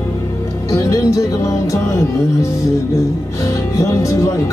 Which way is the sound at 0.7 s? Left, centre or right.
Left.